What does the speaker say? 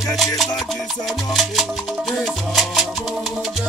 Jizọs jisọ n'ọkụ. Jizọs.